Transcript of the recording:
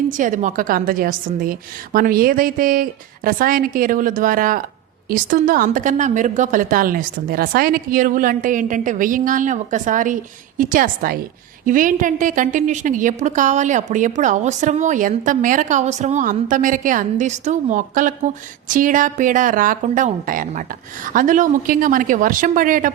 అది మొక్కకు అందజేస్తుంది. మనం ఏదైతే రసాయనిక ఎరువుల ద్వారా ఇస్తుందో అంతకన్నా మెరుగ్గా ఫలితాలను ఇస్తుంది. రసాయనిక ఎరువులు అంటే ఏంటంటే వెయ్యంగానే ఒక్కసారి ఇచ్చేస్తాయి. ఇవేంటంటే కంటిన్యూషన్ ఎప్పుడు కావాలి అప్పుడు, ఎప్పుడు అవసరమో, ఎంత మేరకు అవసరమో అంత మేరకే అందిస్తూ మొక్కలకు చీడ పీడ రాకుండా ఉంటాయి అన్నమాట. అందులో ముఖ్యంగా మనకి వర్షం పడేటప్పుడు.